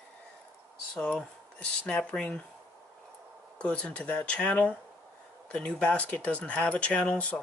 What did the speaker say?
So this snap ring goes into that channel. The new basket doesn't have a channel, so